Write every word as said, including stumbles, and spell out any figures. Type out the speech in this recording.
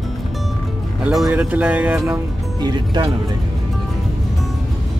നല്ല ഉയരത്തിലായ കാരണം ഇരുട്ടാണ് ഇവിടെ.